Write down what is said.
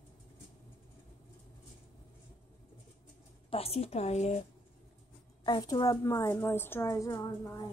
Basi kaayo. I have to rub my moisturizer on my